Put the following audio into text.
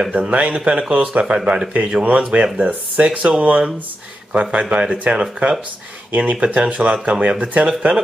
Have the Nine of Pentacles, clarified by the Page of Wands. We have the Six of Wands, clarified by the Ten of Cups. In the potential outcome, we have the Ten of Pentacles.